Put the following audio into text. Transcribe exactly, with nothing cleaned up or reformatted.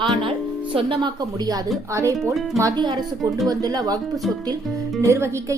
ஆனால் சொந்தமாக்க முடியாது. அதேபோல் மத்திய அரசு கொண்டு வந்துள்ள வக்பு சொத்தில் நிர்வகிக்க.